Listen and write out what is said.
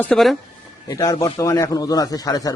আসতে পারে? এটার বর্তমানে এখন ওজন আছে 4.5।